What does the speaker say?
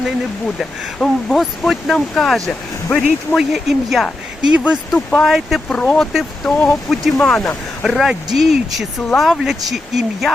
Не буде. Господь нам каже: беріть моє ім'я і виступайте проти того путімана, радіючи, славлячи ім'я.